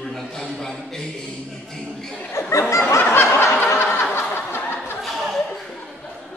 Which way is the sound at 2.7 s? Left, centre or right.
Left.